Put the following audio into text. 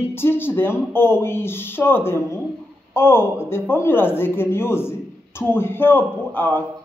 Teach them or we show them all the formulas they can use to help our.